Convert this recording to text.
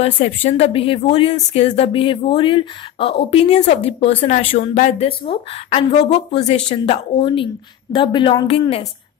Perception, the behavioral skills, the behavioral opinions of the person are shown by this verb. And verb of possession, the owning, the belongingness.